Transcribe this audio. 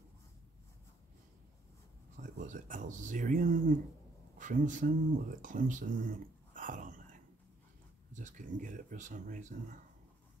Like, was it Alzarian Crimson? Was it Clemson? I don't know. I just couldn't get it for some reason.